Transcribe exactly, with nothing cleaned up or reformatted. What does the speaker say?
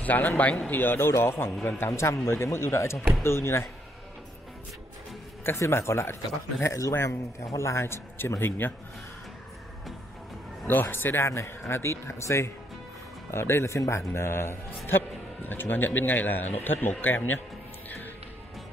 Giá lăn bánh thì ở đâu đó khoảng gần tám trăm với cái mức ưu đãi trong tháng tư như này. Các phiên bản còn lại thì các bác liên hệ giúp em theo hotline trên màn hình nhé. Rồi, sedan này, Altis hạng C. À, đây là phiên bản uh, thấp, chúng ta nhận biết ngay là nội thất màu kem nhé.